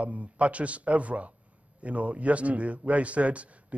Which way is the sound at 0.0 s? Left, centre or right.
Right.